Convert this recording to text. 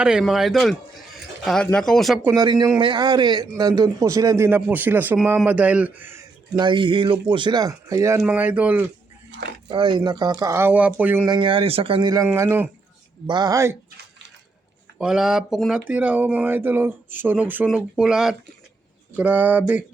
Mga idol. At nakausap ko na rin yung may-ari. Nandun po sila, hindi na po sila sumama dahil nahihilo po sila. Ayan, mga idol. Ay, nakakaawa po yung nangyari sa kanilang bahay. Wala pong natira oh, mga idol. Oh. Sunog-sunog po lahat. Grabe.